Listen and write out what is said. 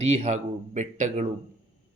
ಹಾಗೂ ಬೆಟ್ಟಗಳು.